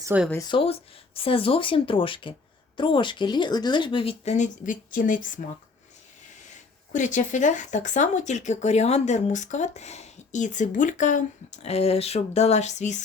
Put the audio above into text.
Соєвий соус, все зовсім трошки. Трошки, лиш би відтінить смак. Куряче філе так само, тільки коріандр, мускат і цибулька, щоб дала ж свій.